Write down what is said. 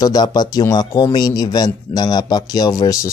Ito dapat yung co-main event ng Pacquiao versus